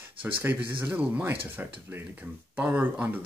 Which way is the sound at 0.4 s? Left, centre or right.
Right.